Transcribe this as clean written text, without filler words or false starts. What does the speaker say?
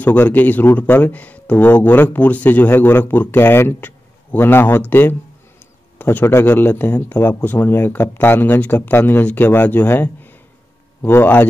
होकर के इस रूट पर, तो वो गोरखपुर से जो है गोरखपुर कैंट उगना होते, थोड़ा छोटा कर लेते हैं तब आपको समझ में आएगा। कप्तानगंज, कप्तानगंज के बाद जो है वो आ